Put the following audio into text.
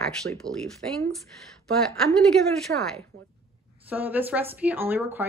Actually believe things, but I'm gonna give it a try. So this recipe only requires